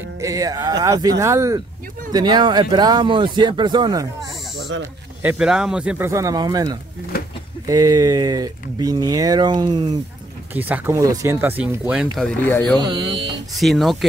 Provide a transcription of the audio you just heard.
Al final esperábamos 100 personas. Esperábamos 100 personas más o menos. Vinieron quizás como 250, diría yo. Sino que